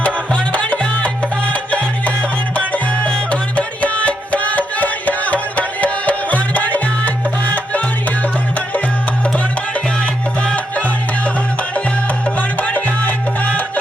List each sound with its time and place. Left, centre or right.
0.3 s music: left
10.5 s music: left
12.2 s music: left